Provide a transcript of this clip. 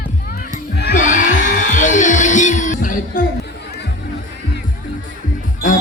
ยิงใส่ปุ้ง